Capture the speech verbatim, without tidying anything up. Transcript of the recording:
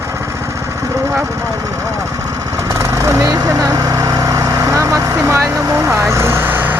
Друга понижена на максимальному газі.